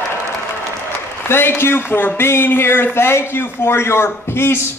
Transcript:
Thank you for being here. Thank you for your peace.